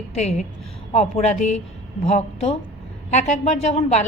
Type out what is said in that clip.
অপরাধী ভক্ত। এক একবার যখন।